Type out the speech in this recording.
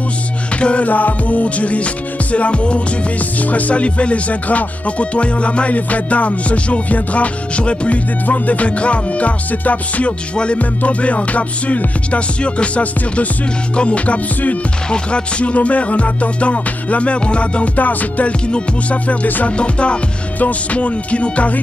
Que l'amour du risque, c'est l'amour du vice. Je ferai saliver les ingrats en côtoyant la maille les vraies dames. Ce jour viendra, j'aurai plus l'idée de vendre des 20 grammes. Car c'est absurde, je vois les mêmes tomber en capsule. Je t'assure que ça se tire dessus, comme au Cap Sud. On gratte sur nos mères en attendant. La merde on l'a dans le tas, c'est elle qui nous pousse à faire des attentats. Dans ce monde qui nous caricature.